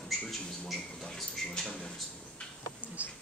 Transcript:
Тим швидше ми зможемо продати споживачам якісну воду.